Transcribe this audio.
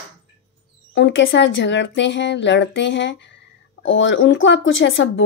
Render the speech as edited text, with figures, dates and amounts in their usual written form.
उनके साथ झगड़ते हैं, लड़ते हैं और उनको आप कुछ ऐसा।